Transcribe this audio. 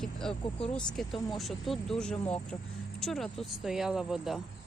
Кукурузки, тому що тут дуже мокро. Вчора тут стояла вода.